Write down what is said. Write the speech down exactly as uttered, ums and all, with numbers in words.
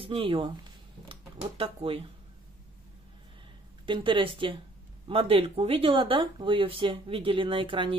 Нее. Вот такой. В Пинтересте модельку увидела, да? Вы ее все видели на экране.